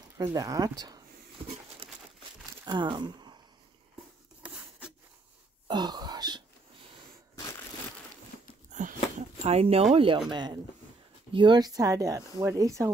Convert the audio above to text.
For that. Oh gosh. I know, little man. You're sad. What is so